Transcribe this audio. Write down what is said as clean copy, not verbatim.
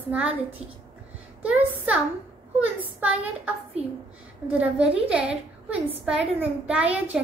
Personality. There are some who inspired a few, and there are very rare who inspired an entire generation.